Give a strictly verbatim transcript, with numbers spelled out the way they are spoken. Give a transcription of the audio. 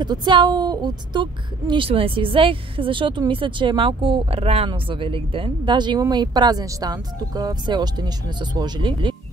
Като цяло от тук нищо не си взех, защото мисля, че е малко рано за Великден. Даже имаме и празен щанд, тук все още нищо не са сложили.